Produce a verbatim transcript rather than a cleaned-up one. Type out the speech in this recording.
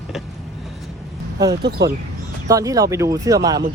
เออทุกคนตอนที่เราไปดูเสื้อมาเมื่อ